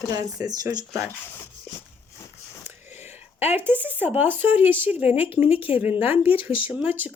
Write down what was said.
Prenses çocuklar. Ertesi sabah Sör Yeşilbenek minik evinden bir hışımla çıktı.